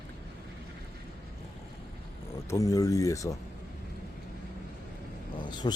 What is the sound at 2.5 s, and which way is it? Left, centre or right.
Speech, centre.